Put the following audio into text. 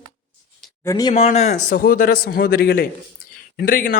கண்ணியமான சகோதர சகோதரிகளே, இன்றைக்கு நாம்